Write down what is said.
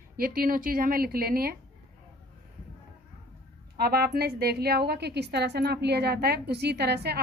ये तीनों चीज़ हमें लिख लेनी है। अब आपने देख लिया होगा कि किस तरह से नाप लिया जाता है, उसी तरह से।